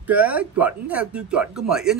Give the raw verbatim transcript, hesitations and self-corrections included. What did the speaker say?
Kế chuẩn theo tiêu chuẩn của Mỹ.